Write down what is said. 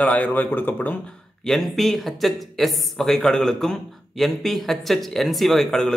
1000 ரூபாய் கொடுக்கப்படும். NPHHS வகை கார்டுகளுக்கும் NPHHNC வகை கார்டுகளுக்கும்.